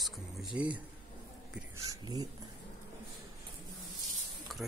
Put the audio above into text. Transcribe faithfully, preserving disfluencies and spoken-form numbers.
Музее перешли к.